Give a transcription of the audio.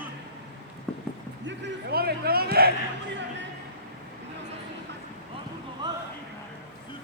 Devam et, devam et.